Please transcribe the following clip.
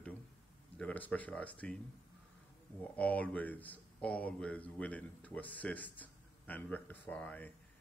Do. They've got a specialized team who are always, always willing to assist and rectify.